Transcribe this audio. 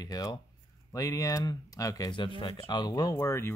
Hill. Ladian. Okay, Zebstrika. I was a little worried you